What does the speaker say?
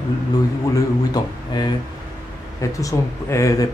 Louis Vuitton. Estos son de